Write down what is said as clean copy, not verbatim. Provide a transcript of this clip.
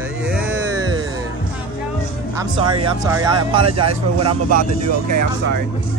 Yeah. I'm sorry. I'm sorry. I apologize for what I'm about to do, okay? I'm sorry.